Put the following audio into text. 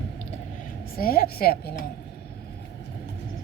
แซ่บแซ่บพี่น้อง